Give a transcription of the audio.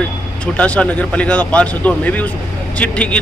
छोटा सा नगर पालिका का पार्षद हूँ, मैं भी उस चिट्ठी की।